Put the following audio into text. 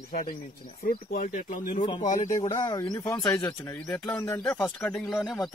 Starting నుంచి. Fruit quality ఎట్లా ఉంది? ఫ్రూట్ క్వాలిటీ కూడా యూనిఫామ్ సైజ్ వచ్చినాయి. ఇది ఎట్లా ఉందంటే ఫస్ట్ కటింగ్ లోనే మొత్తం.